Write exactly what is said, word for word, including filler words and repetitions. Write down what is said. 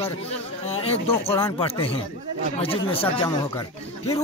एक दो कुरान पढ़ते हैं मस्जिद में सब जमा होकर। फिर।